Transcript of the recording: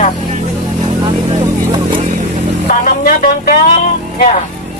Tanamnya dangkal, ya.